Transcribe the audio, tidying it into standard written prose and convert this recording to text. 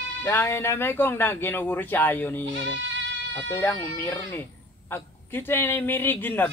Daŋ en ame koŋ daŋ gin owoto cayo ni ene, ape daŋ omito ni, kit en emito gin.